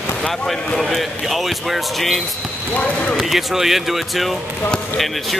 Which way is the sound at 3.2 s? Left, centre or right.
Centre.